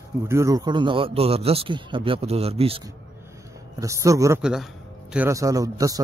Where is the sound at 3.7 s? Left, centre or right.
Centre.